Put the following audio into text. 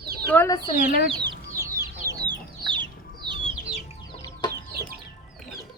కోళ్ళు వస్తున్నాయి, ఎలా పెట్టు.